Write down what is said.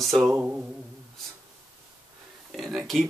Souls. And I keep